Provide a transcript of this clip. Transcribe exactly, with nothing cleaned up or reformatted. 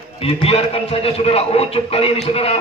Dibiarkan saja saudara Ucup kali ini saudara.